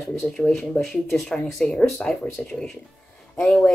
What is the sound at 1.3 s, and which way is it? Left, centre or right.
Speech, centre.